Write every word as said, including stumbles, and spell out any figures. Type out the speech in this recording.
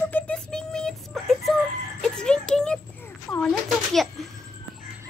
Look at this Ming Ming. It's it's so it's drinking it. Oh, that's so cute.